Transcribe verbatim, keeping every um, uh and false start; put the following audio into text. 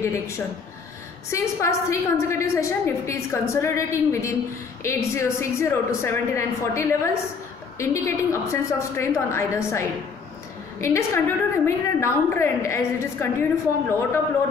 Direction. Since past three consecutive sessions, Nifty is consolidating within eight zero six zero to seventy-nine forty levels, indicating absence of strength on either side. Index continue to remain in a downtrend as it is continue to form lower top lower.